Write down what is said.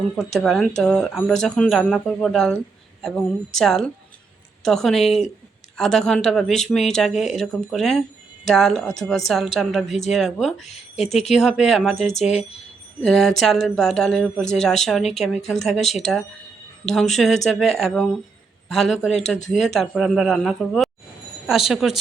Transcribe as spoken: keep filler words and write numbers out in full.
করতে পারেন। তো আমরা যখন রান্না করব ডাল এবং চাল, তখন এই আধা ঘন্টা বা বিশ মিনিট আগে এরকম করে ডাল অথবা চালটা আমরা ভিজিয়ে রাখবো। এতে কি হবে, আমাদের যে চাল বা ডালের উপর যে রাসায়নিক কেমিক্যাল থাকে সেটা ধ্বংস হয়ে যাবে এবং ভালো করে এটা ধুয়ে তারপর আমরা রান্না করব। আশা করছি।